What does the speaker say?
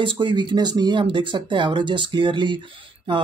कोई वीकनेस नहीं है, हम देख सकते हैं एवरेजेस क्लियरली।